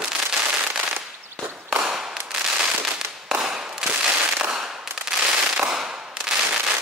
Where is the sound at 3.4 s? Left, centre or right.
Centre.